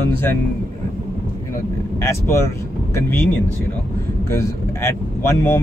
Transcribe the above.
And as per convenience, because at one moment.